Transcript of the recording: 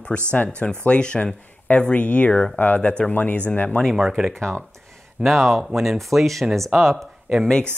to inflation every year that their money is in that money market account. Now, when inflation is up, it makes